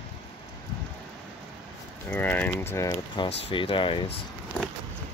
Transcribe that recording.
around the past few days.